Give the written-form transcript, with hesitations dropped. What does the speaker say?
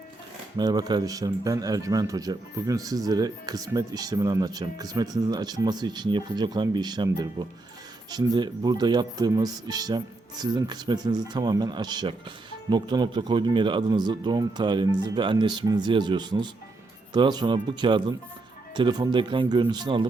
Merhaba kardeşlerim, ben Ercüment Hoca. Bugün sizlere kısmet işlemini anlatacağım. Kısmetinizin açılması için yapılacak olan bir işlemdir bu. Şimdi burada yaptığımız işlem sizin kısmetinizi tamamen açacak. Nokta nokta koyduğum yere adınızı, doğum tarihinizi ve anne isminizi yazıyorsunuz. Daha sonra bu kağıdın telefonda ekran görüntüsünü alıp